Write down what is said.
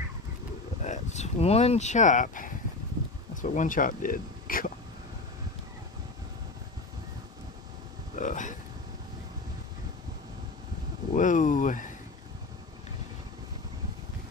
That's one chop. That's what one chop did. Ugh. Whoa.